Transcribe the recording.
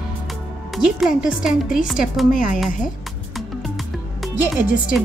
ये planter stand 3 स्टेपों में आया है। ये एडजस्टेबल।